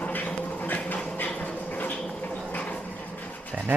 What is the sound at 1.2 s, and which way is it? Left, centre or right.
Dog, left.